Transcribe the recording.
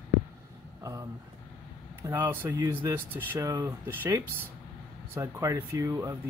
And I also use this to show the shapes. So I had quite a few of the